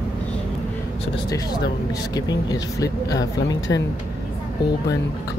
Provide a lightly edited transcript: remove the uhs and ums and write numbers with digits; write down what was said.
So the stations that we'll be skipping is Flemington, Auburn,